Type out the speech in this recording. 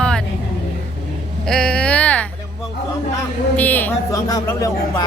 เออ บวงสรวงครับ ดี บวงสรวงครับ ลำเลียงองค์บา